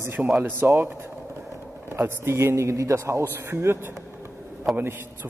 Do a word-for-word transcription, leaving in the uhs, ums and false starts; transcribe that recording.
Sich um alles sorgt, als diejenige, die das Haus führt, aber nicht zu